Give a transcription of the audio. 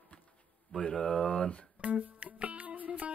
Buyurun.